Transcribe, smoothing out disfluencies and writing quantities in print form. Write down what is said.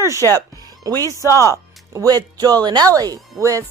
We saw with Joel and Ellie, with